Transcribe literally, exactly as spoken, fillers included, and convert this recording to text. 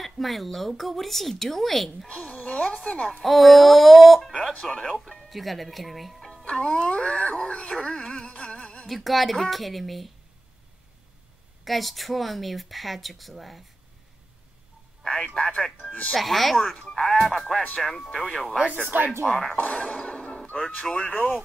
My logo? What is he doing? He lives in a Oh! That's unhealthy. You gotta be kidding me. You gotta be kidding me. Guy's trolling me with Patrick's laugh. Hey, Patrick. What the heck? I have a question. Do you like to What's this guy doing? drink water? Actually, no.